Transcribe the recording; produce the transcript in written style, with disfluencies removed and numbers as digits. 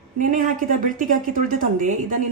ನೆನೆ ಹಾಕಿದ ಬೆಳ್ತಿಗೆ ಅಕ್ಕಿ ತುಳಿದು ತಂದೆ. ಇದನ್ನು.